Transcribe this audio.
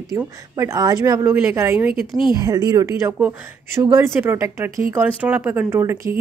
हूँ, बट आज मैं आप लोगों के लेकर आई हूँ एक इतनी हेल्दी रोटी जो आपको शुगर से प्रोटेक्ट रखेगी, कोलेस्ट्रॉल आपका कंट्रोल रखेगी।